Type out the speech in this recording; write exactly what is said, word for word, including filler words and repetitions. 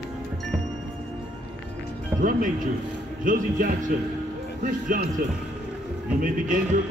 Drum majors, Josie Jackson, Chris Johnson. You may begin your